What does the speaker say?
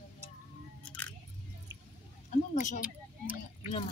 Ano na siya? Yun naman.